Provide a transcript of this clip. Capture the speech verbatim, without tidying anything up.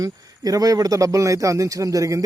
ఇరవై విడత డబ్బులను అయితే అందించడం జరిగింది.